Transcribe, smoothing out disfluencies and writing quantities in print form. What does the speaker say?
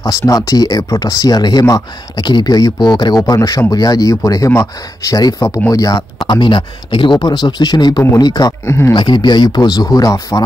Hasnati, Protasia, Rehema, lakini pia yupo katika upande wa shambuliaji yupo Rehema, Sharifa pamoja Amina, lakini kwa upande wa substitution yupo Monica, lakini pia yupo Zuhura.